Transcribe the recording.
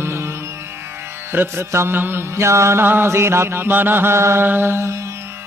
हृत्स्थं ज्ञानासीनात्मनः।